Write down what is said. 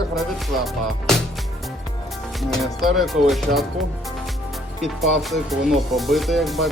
Від клапа. Старе колещатку під пасик, воно побите, як бачите.